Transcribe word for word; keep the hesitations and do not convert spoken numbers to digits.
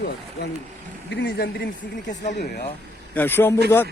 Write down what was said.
Yani birimizden birimizinkini kesin alıyor ya. Yani şu an burada.